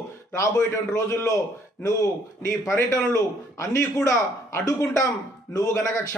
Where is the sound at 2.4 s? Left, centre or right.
Left.